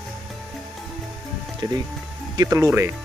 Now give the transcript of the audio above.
Jadi iki telure.